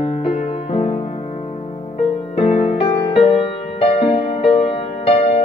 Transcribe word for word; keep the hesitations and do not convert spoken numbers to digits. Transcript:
(no speech)